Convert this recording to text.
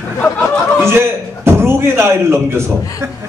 이제 불혹의 나이를 넘겨서.